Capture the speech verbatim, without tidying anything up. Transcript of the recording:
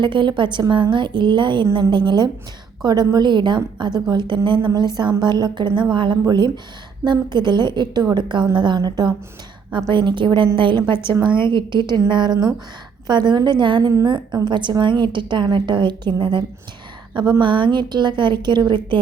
നിങ്ങളുടെ കയ്യിൽ പച്ചമാങ്ങ ഇല്ല എന്നുണ്ടെങ്കിൽ കൊടംപുളി ഇടാം. അതുപോലെ തന്നെ നമ്മൾ സാമ്പാറിലൊക്കെ ഇടുന്ന വാളംപുളിയും നമുക്കിതിൽ ഇട്ട് കൊടുക്കാവുന്നതാണ് കേട്ടോ. അപ്പോൾ എനിക്കിവിടെ എന്തായാലും പച്ചമാങ്ങ കിട്ടിയിട്ടുണ്ടായിരുന്നു. അപ്പോൾ അതുകൊണ്ട് ഞാനിന്ന് പച്ചമാങ്ങ ഇട്ടിട്ടാണ് കേട്ടോ വെക്കുന്നത്. അപ്പോൾ മാങ്ങ ഇട്ടുള്ള കറിക്കൊരു പ്രത്യേക